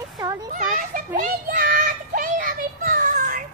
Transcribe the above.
Saw this ice cream.